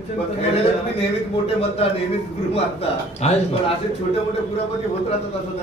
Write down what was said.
पण खैरेला तुम्ही नेहमीच मोठे म्हणता, नेहमीच गुरु मानता. आहेच ना. पण असे छोटे मोठे कुरापती होत राहतात असं.